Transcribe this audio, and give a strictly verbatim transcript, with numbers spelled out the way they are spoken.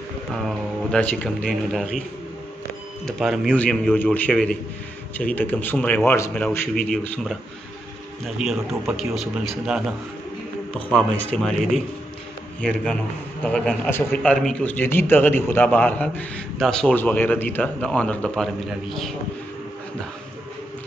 او دا چې کوم دی نو د هغې دپاره museum یو جوړ شوی دی چې هغې ته کوم څومره awards ملاو شوي دي او څومره د هغې هغه ټوپک یو څه بل څه. دا ده پخوا به استعمالېدې air gun او دغه gun. هسې خو army کې اوس جدید دغه دي، خو دا به هر حال دا swords وغیره دي ته د honor دپاره ملاویږي دا.